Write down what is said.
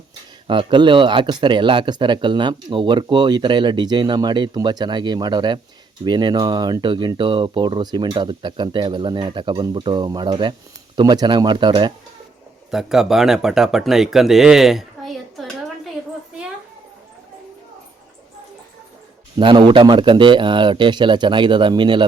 ಕಲ್ಲು ಹಾಕಿಸ್ತಾರೆ, ಎಲ್ಲ ಹಾಕಿಸ್ತಾರೆ ಕಲ್ಲನ್ನ. ವರ್ಕು ಈ ಥರ ಎಲ್ಲ ಡಿಸೈನ ಮಾಡಿ ತುಂಬ ಚೆನ್ನಾಗಿ ಮಾಡವ್ರೆ. ಇವೇನೇನೋ ಅಂಟು ಗಿಂಟು ಪೌಡ್ರು ಸಿಮೆಂಟು ಅದಕ್ಕೆ ತಕ್ಕಂತೆ ಅವೆಲ್ಲನೇ ತಗೊಬಂದ್ಬಿಟ್ಟು ಮಾಡವ್ರೆ. ತುಂಬ ಚೆನ್ನಾಗಿ ಮಾಡ್ತಾವ್ರೆ. ತಕ್ಕ ಬಾಣೆ ಪಟ ಪಟ್ನ ಇಕ್ಕಂದು. ನಾನು ಊಟ ಮಾಡ್ಕೊಂಡು, ಟೇಸ್ಟ್ ಎಲ್ಲ ಚೆನ್ನಾಗಿದ್ದದ ಮೀನೆಲ್ಲ.